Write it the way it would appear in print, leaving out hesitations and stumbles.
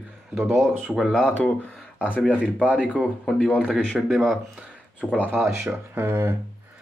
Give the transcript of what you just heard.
Dodò su quel lato ha sempre dato il panico ogni volta che scendeva su quella fascia.